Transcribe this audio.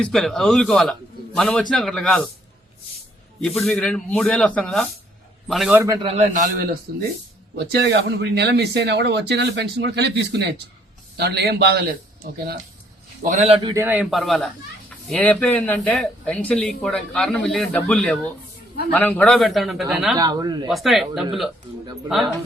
తీసుకోలేవు, అది వదులుకోవాలా. మనం వచ్చినాక అట్లా కాదు. ఇప్పుడు మీకు 2-3 వేలు వస్తాం కదా, మన గవర్నమెంట్ రంగా 4,000 వస్తుంది. వచ్చేది కాకుండా ఇప్పుడు ఈ నెల మిస్ అయినా కూడా వచ్చే నెల పెన్షన్ కూడా కలిపి తీసుకునేయచ్చు, దాంట్లో ఏం బాధ లేదు. ఓకేనా? ఒక నెల అటు ఇటు అయినా ఏం పర్వాలా. నేను చెప్పేది ఏంటంటే పెన్షన్ లీకపోవడానికి కారణం వీళ్ళ దగ్గర డబ్బులు లేవు. మనం గొడవ పెడతా ఉన్నాం పెద్దయినా వస్తాయి డబ్బులు.